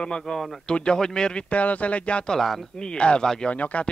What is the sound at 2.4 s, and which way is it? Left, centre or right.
Speech, centre.